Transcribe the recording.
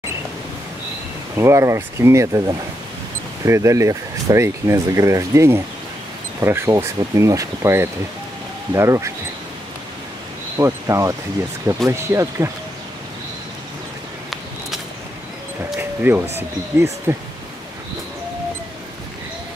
Варварским методом, преодолев строительное заграждение, прошелся вот немножко по этой дорожке. Вот там вот детская площадка. Так, велосипедисты.